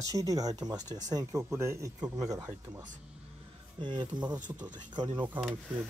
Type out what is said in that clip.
CD が入ってまして、選曲で1曲目から入ってます。またちょっと光の関係。